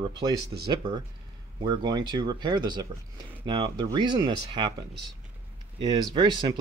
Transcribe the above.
Replace the zipper, we're going to repair the zipper. Now, the reason this happens is very simply.